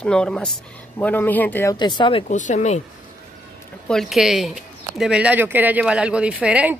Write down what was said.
Normas. Bueno, mi gente, ya usted sabe, excúseme, porque de verdad yo quería llevar algo diferente.